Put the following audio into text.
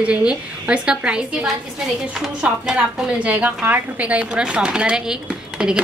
जाएंगे। और इसका प्राइस के बाद इसमें देखिए शू शॉर्पनर आपको मिल जाएगा 8 रुपये का ये पूरा शॉर्पनर है एक। ये देखिए।